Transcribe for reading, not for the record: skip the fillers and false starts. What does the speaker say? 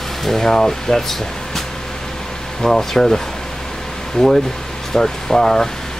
Anyhow, that's where I'll throw the wood, start the fire.